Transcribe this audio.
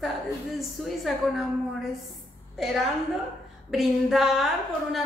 Desde Suiza con amor, esperando brindar por una